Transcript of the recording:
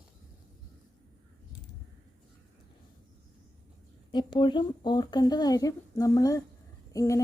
എപ്പോഴും ഓർക്കേണ്ട കാര്യം, നമ്മൾ ഇങ്ങനെ.